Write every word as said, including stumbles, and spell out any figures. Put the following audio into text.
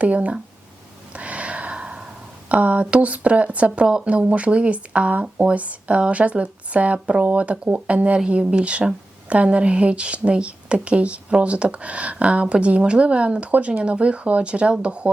Туз це про нову можливість, а ось жезли — це про таку енергію більше та енергічний такий розвиток подій. Можливе надходження нових джерел доходу.